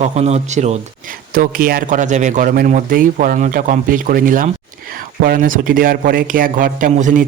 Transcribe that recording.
কখনো হচ্ছে রোদ। তো কি আর করা যাবে, গরমের মধ্যেই পড়ানোটা কমপ্লিট করে নিলাম। পড়ানো ছুটি দেওয়ার পরে কেয়া ঘরটা মুছে নিচ্ছে।